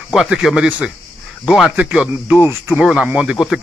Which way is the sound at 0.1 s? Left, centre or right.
Centre.